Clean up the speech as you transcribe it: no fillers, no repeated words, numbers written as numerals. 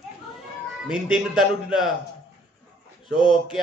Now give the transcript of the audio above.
Maintain tano dn a so